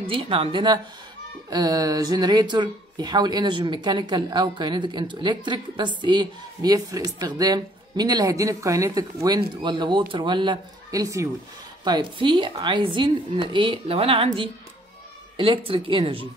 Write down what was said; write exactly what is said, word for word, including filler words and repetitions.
دي إحنا عندنا generator بيحول energy mechanical أو kinetic into electric، بس إيه بيفرق استخدام مين اللي هيديني ال kinetic، wind ولا water ولا الفيول. طيب في عايزين إيه لو أنا عندي electric energy.